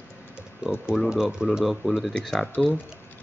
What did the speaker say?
20 20 20.1.